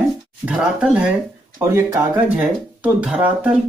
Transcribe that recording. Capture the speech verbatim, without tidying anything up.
धरातल है और ये कागज है, तो धरातल।